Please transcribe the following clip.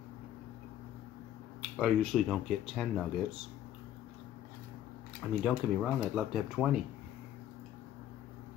I usually don't get 10 nuggets. I mean, don't get me wrong, I'd love to have 20.